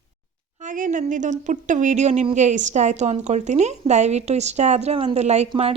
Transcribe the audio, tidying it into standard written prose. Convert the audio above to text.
ಹಾಗೆ ನನ್ನಿದೊಂದು ಪುಟ್ಟ ವಿಡಿಯೋ ನಿಮಗೆ ಇಷ್ಟ ಆಯಿತು ಅಂದ್ಕೊಳ್ತೀನಿ. ದಯವಿಟ್ಟು ಇಷ್ಟ ಆದರೆ ಒಂದು ಲೈಕ್ ಮಾಡಿ.